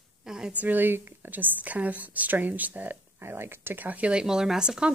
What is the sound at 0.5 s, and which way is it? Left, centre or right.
A woman's voice, right.